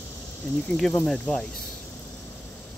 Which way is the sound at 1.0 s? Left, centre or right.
Centre.